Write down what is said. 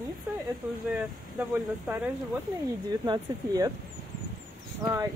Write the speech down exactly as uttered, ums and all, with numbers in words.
Это уже довольно старое животное, ей девятнадцать лет.